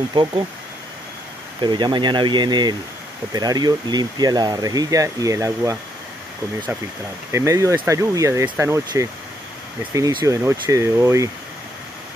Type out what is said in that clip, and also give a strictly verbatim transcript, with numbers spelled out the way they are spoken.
Un poco, pero ya mañana viene el operario, limpia la rejilla y el agua comienza a filtrar. En medio de esta lluvia de esta noche, de este inicio de noche de hoy,